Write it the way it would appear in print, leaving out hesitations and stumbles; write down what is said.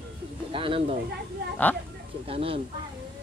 Kanan toh. Hah? Cek kanan.